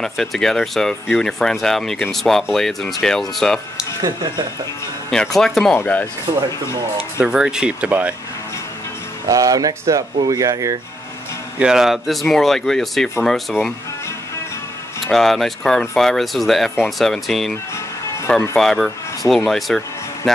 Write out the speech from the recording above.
Of fit together, so if you and your friends have them, you can swap blades and scales and stuff. You know, collect them all, guys. Collect them all. They're very cheap to buy. Next up, what we got here? You got this is more like what you'll see for most of them. Nice carbon fiber. This is the F117 carbon fiber. It's a little nicer.